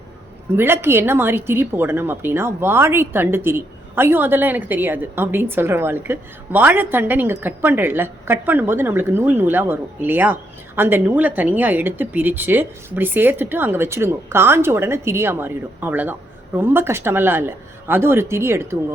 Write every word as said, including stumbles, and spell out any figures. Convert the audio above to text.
விளக்கு என்ன மாதிரி திரி போடணும் அப்படின்னா வாழைத்தண்டு திரி. ஐயோ அதெல்லாம் எனக்கு தெரியாது அப்படின்னு சொல்கிறவாளுக்கு வாழைத்தண்டை நீங்கள் கட் பண்ணுறல்ல, கட் பண்ணும்போது நம்மளுக்கு நூல் நூலாக வரும் இல்லையா? அந்த நூலை தனியாக எடுத்து பிரித்து இப்படி சேர்த்துட்டு அங்கே வச்சுடுங்க. காஞ்ச உடனே திரியாக மாறிடும், அவ்வளோதான். ரொம்ப கஷ்டமெல்லாம் இல்லை. அது ஒரு திரி எடுத்துங்க.